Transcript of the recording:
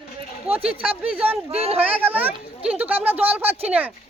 25-26 জন দিন হয়ে গেল, কিন্তু আমরা জল পাচ্ছি না।